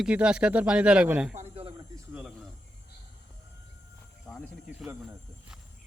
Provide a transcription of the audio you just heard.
কি তো আজকে তোর পানি দেওয়া লাগবে না? পানি দেওয়া লাগবে না, কিছু দেওয়া লাগবে না, পানি শুনে কিছু লাগবে না আজকে।